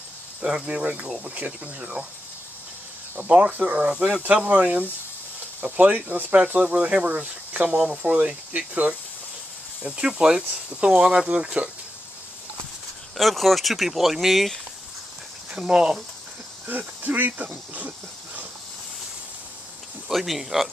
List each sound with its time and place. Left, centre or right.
0.7 s speech: right
3.3 s speech: right
13.2 s speech: centre
15.5 s speech: centre
16.6 s speech: right
20.1 s speech: centre